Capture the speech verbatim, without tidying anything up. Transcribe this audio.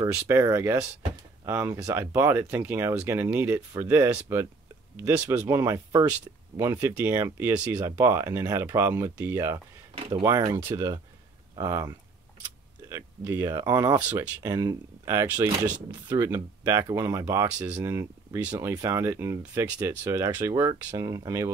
For a spare, I guess, because um, I bought it thinking I was gonna need it for this, but this was one of my first one fifty amp E S Cs I bought, and then had a problem with the, uh, the wiring to the, um, the, uh, on-off switch, and I actually just threw it in the back of one of my boxes, and then recently found it and fixed it, so it actually works, and I'm able